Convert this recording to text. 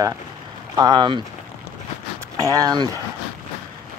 that. And